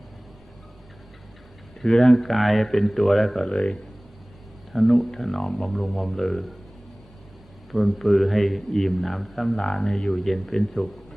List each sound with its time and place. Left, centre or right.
1.8 s a man's voice: centre
4.7 s a man's voice: centre
7.7 s a man's voice: centre